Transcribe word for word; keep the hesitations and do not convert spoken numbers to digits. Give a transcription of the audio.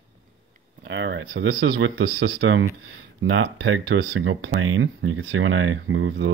All right, so this is with the system not pegged to a single plane. You can see when I move the